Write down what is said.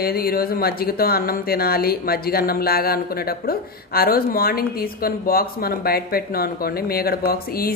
లేదు ఈరోజు మజ్జిగతో అన్నం తినాలి, మజ్జిగ అన్నం లాగా అనుకునేటప్పుడు ఆ రోజు మార్నింగ్ తీసుకొని బాక్స్ మనం బయట పెట్టినాం అనుకోండి, మీగడ బాక్స్.